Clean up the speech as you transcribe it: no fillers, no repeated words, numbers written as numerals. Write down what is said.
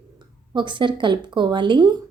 ఒకసారి కలుపుకోవాలి.